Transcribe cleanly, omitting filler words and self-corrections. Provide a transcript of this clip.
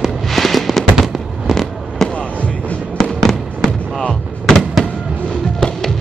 哇，水啊！